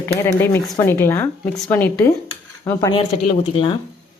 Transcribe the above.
ரெண்டையும் மிக்ஸ் பண்ணிக்கலாம். மிக்ஸ் பண்ணிவிட்டு நம்ம பணியார சட்டியில் ஊற்றிக்கலாம்.